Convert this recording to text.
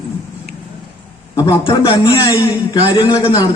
അപ്പൊ അത്ര ഭംഗിയായി കാര്യങ്ങളൊക്കെ.